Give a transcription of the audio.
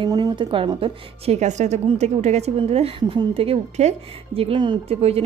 মনের মতন করার মতন সেই কাজটা। তো ঘুম থেকে উঠে গেছে বন্ধুরা, ঘুম থেকে উঠে যেগুলো নিত্য প্রয়োজনীয়।